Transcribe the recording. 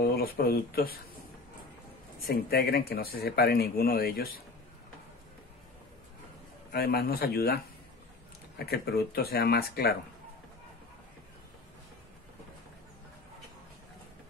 Todos los productos se integren, que no se separe ninguno de ellos. Además nos ayuda a que el producto sea más claro.